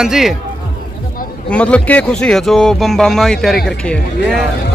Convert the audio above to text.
जी, मतलब के खुशी है जो बम्बामा की तैयारी करके है? ये।